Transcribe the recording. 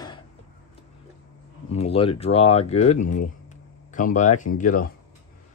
And we'll let it dry good, and we'll come back and get a